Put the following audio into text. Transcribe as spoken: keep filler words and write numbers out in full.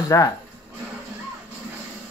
Is that?